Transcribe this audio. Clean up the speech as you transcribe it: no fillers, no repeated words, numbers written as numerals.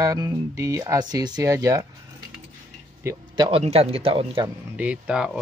Di ACC aja. Kita on kan.